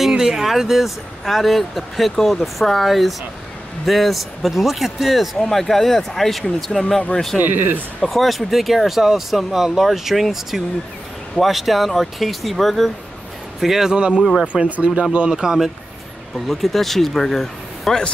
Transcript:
They added this, added the pickle, the fries, this, but look at this. Oh my God, I think that's ice cream. It's gonna melt very soon. It is. Of course, we did get ourselves some large drinks to wash down our tasty burger. If you guys know that movie reference, leave it down below in the comment. But look at that cheeseburger. All right, so